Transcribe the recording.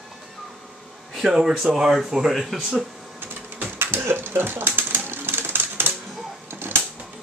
You gotta work so hard for it.